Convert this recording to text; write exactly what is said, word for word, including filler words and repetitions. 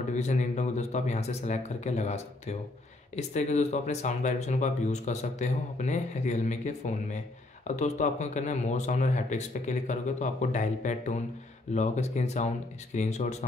Notification ringtone को दोस्तों आप यहाँ से सेलेक्ट करके लगा सकते हो। इस तरीके से दोस्तों अपने साउंड वाइब्रेशन को आप यूज़ कर सकते हो अपने रियलमी के फ़ोन में। अब दोस्तों आपको करना है मोर साउंड और हैप्टिक्स पे क्लिक करोगे तो आपको dial pad tone, lock screen sound, screenshot sound।